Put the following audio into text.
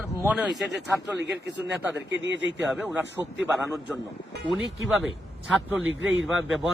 মনে হয়েছে যে ছাত্রলীগের কিছু নেতাদেরকে নিয়ে যেতে হবে ওনার শক্তি বাড়ানোর জন্য। উনি কিভাবে ছাত্রলীগরে এইভাবে ব্যবহার।